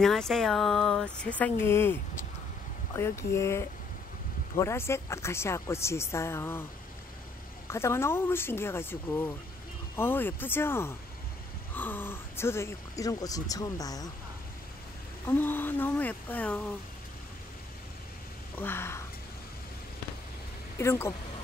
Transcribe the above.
안녕하세요. 세상에 여기에 보라색 아카시아 꽃이 있어요. 가다가 너무 신기해가지고 예쁘죠? 저도 이런 꽃은 처음 봐요. 어머, 너무 예뻐요. 와, 이런 꽃.